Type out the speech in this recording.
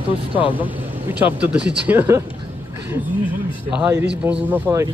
Süt aldım. 3 haftadır içiyorum. Bozulmuş oğlum işte. Hayır, hiç bozulma falan.